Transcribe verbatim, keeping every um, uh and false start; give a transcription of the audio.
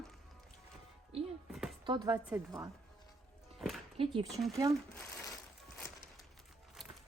І сто двадцять два. Для дівчинки.